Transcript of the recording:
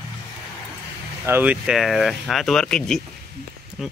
ಅವು ಇತ್ತೆ ಆತು ವರ್ಕ್ ಇಜ್ಜಿ.